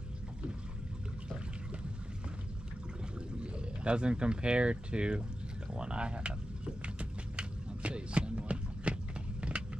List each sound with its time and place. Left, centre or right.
3.5 s speech: right
7.3 s a sound: right
9.5 s vehicle: right